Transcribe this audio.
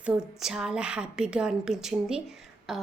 So చాలా హ్యాపీగా అనిపించింది.